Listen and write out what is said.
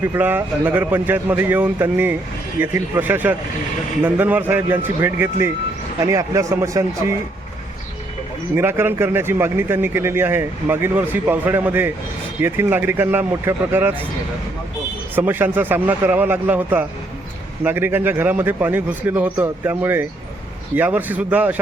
पिपळा नगरपंचायतमध्ये येऊन त्यांनी येथील प्रशासक नंदनवार साहेब यांची भेट घेतली आणि आपल्या समस्यांची निराकरण करण्याची मागणी त्यांनी केलेली आहे. मागील वर्षी पावसाळ्यामध्ये येथील नागरिकांना मोठ्या प्रकारात समस्यांचा सामना करावा लागला होता. नागरिकांच्या घरामध्ये पाणी घुसलेलं होतं. त्यामुळे यावर्षीसुद्धा अशा.